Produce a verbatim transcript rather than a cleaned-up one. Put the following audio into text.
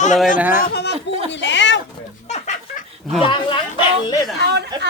เลยนะฮะ เพราะว่าพูดนี่แล้ว ยางล้างแผ่นเลยนะ เอา